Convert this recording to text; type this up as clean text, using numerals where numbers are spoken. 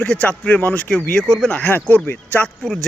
কি চাঁদপুরের মানুষ কেউ বিয়ে করবে না? হ্যাঁ করবে। চাঁদপুর।